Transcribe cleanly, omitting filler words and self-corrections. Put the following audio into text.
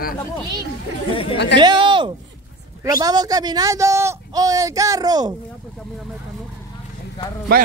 Viejo, ¿los vamos caminando o en el carro? Vaya.